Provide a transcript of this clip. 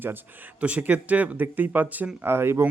Charge. তো সেক্ষেত্রে দেখতেই পাচ্ছেন এবং।